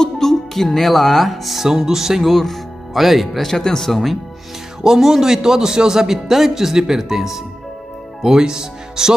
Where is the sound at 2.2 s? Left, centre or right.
Centre.